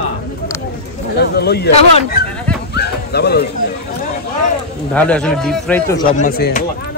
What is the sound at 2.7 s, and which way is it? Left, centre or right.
Dog, left.